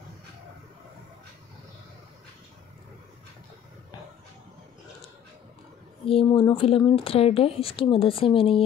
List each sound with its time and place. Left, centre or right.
6.0 s speech: left